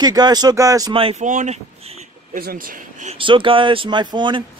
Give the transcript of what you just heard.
Okay guys, so guys, my phone isn't. So guys, my phone.